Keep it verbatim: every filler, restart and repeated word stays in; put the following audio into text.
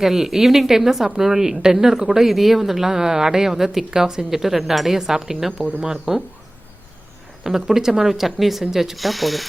Evening time தான் சாப்பிடணும். டின்னருக்கு கூட இதையே வந்து நல்லா அடையை வந்து திக்காக செஞ்சுட்டு ரெண்டு அடையை சாப்பிட்டிங்கன்னா போதுமாக இருக்கும். நமக்கு பிடிச்ச மாதிரி சட்னி செஞ்சு வச்சுக்கிட்டா போதும்.